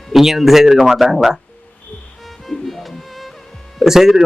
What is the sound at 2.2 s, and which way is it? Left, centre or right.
Music, centre.